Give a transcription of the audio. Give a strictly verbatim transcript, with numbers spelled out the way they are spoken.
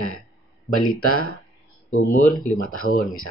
Balita umur lima tahun misalnya.